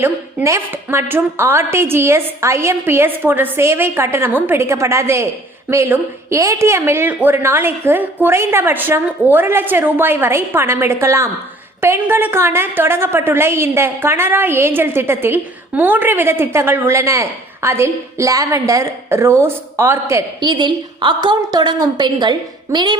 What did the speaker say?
மேலும் நெஃப்ட் மற்றும் RTGS, IMPS போன்ற சேவை கட்டணமும் பிடிக்கப்படாது. மேலும் ATMஇல் ஒரு நாளைக்கு குறைந்தபட்சம் 1 லட்சம் ரூபாய் வரை பணம் எடுக்கலாம். பெண்களுக்கான தொடங்கப்பட்டுள்ள இந்த கனரா ஏஞ்சல் திட்டத்தில் 3 வித திட்டங்கள் உள்ளன. அதில் லாவெண்டர், ரோஸ், ஆர்கிட். இதில் அக்கவுண்ட் தொடங்கும் பெண்கள் மினிமம்